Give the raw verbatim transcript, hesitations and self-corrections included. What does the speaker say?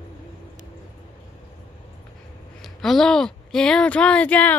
Hello, the animatronic is down.